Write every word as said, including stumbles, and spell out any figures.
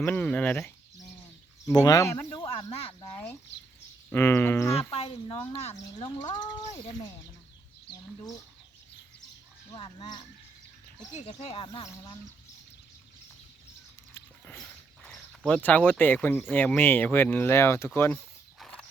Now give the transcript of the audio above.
มันอันนั้นได้ แม่น บ่งาม แม่มันดูอาบน้ำได้ อืม มันพาไปนี่น้องน้ำนี่ลงลอยได้แม่มันน่ะแม่มันดูดูอาบน้ำตะกี้ก็เคยอาบน้ำให้มัน ว่าชาวหัวเตะเพิ่นแอบแม่เพิ่นแล้วทุกคน